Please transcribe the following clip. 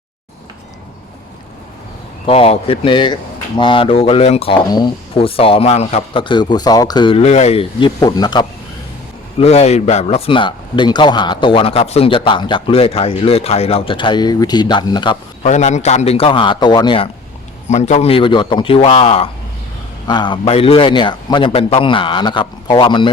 ก็คลิปนี้มาดูกันเรื่องของพูซอมากนะครับ ก็คือพูซอคือเลื่อยญี่ปุ่นนะครับ เลื่อยแบบลักษณะดึงเข้าหาตัวนะครับ ซึ่งจะต่างจากเลื่อยไทย เลื่อยไทยเราจะใช้วิธีดันนะครับ เพราะฉะนั้นการดึงเข้าหาตัวเนี่ย มันก็มีประโยชน์ตรงที่ว่า ใบเลื่อยเนี่ยไม่จำเป็นต้องหนานะครับ เพราะว่ามันไม่